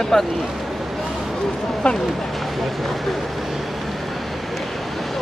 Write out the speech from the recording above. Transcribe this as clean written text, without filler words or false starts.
햇반이.